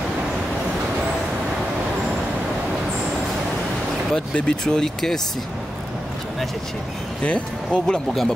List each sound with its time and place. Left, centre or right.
4.1 s speech: centre
7.2 s speech: left
7.8 s speech: centre